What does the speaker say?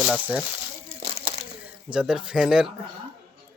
আছে, যাদের ফ্যানের।